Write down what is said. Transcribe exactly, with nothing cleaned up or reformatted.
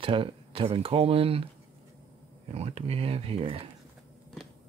Te- Tevin Coleman. And what do we have here?